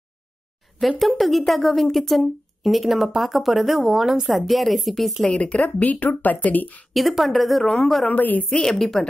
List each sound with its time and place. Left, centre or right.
0.7 s speech: centre
5.2 s speech: left
6.9 s speech: centre
8.1 s speech: left
8.5 s a woman's voice: centre